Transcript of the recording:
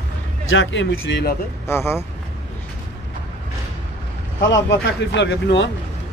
JAC M3 deyiladi. Talab va takliflarga binoan.